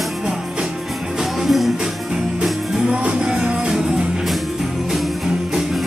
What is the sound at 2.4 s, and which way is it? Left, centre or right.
Music, right.